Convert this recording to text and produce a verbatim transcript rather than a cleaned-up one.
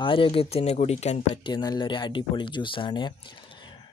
ആരോഗ്യത്തിന് കുടിക്കാൻ പറ്റിയ നല്ലൊരു അടിപൊളി ജ്യൂസാണ്.